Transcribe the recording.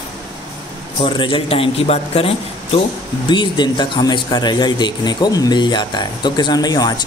और result time की बात करें तो 20 दिन तक हमें इसका रिजल्ट देखने को मिल जाता है। तो किसान भाइयों आज।